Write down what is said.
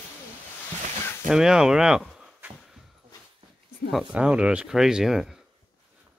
There we are, we're out. Alder is crazy, isn't it?